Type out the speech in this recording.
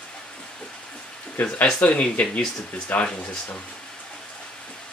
Because I still need to get used to this dodging system.